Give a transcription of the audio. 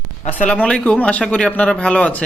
আসসালামু আলাইকুম, আশা করি আপনারা ভালো আছেন।